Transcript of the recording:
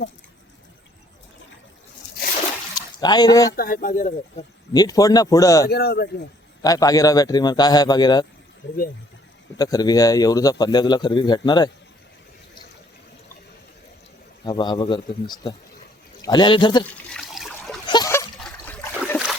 काय रे? नीट फोड ना पुढं. काय पागेरा बॅटरी मग काय आहे पागेरात? कुठं खरबी आहे? एवढूसा पल्ल्या तुला खरबी भेटणार आहे? हा बाबा करतोस नुसता. आले आले, धर धर.